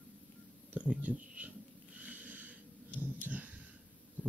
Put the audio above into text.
Так, где тут?